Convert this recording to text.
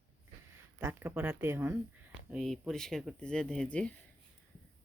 আটকা পড়াতে এখন ওই পরিষ্কার করতে যেয়ে দেখে যে।